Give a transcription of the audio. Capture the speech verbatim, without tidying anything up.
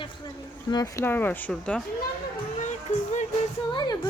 Nerf'ler var şurada. Şimdi anne, bunları kızlar görse var ya.